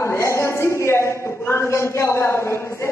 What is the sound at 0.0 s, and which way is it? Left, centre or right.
A woman's voice, left.